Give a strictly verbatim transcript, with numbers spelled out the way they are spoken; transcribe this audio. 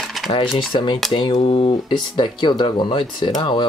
Aí a gente também tem o... Esse daqui é o Dragonoid, será? Ou é